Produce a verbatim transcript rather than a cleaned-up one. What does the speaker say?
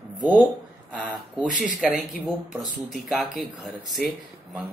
वो आ, कोशिश करें कि वो प्रसूतिका के घर से मंगवा।